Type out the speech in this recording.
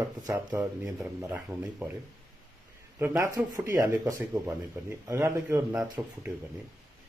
रक्तचाप त नियन्त्रणमा राख्नु नै पर्यो। र नाथ्रो फुटिहाल्यो कसैको भने पनि, अगाडिको नाथ्रो फुट्यो भने।